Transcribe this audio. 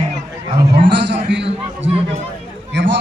আৰু সৌন্দৰ্যশীল যি কেৱল।